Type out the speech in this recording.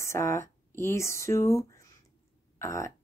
Isu.